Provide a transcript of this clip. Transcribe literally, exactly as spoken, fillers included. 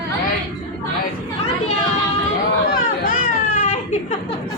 Right. Bye.